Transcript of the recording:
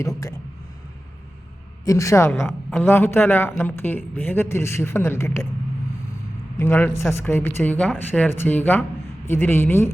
ഇൻഷാ അല്ലാഹ് അള്ളാഹു താല നമുക്ക് വേഗത്തിൽ ശിഫ നൽകട്ടെ. നിങ്ങൾ സബ്സ്ക്രൈബ് ചെയ്യുക, ഷെയർ ചെയ്യുക. ഇതിൽ ഇനി.